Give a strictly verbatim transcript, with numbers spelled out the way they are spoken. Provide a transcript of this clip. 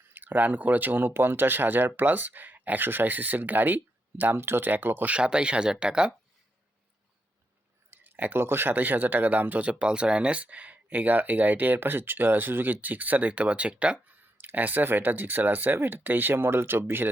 Run করেছে উনপঞ্চাশ হাজার প্লাস, একশো ষাট সিসির গাড়ি, দাম চলছে এক লক্ষ সাতাইশ হাজার টাকা। এক লক্ষ সাতাইশ হাজার টাকা দাম চলছে পালসার এনএস এই এই গাড়িটি। এর পাশে সুজুকি জিক্সার দেখতে পাচ্ছি একটা এসএফ, এটা জিক্সার এসএফ, এটা তেইশে মডেল, চব্বিশে।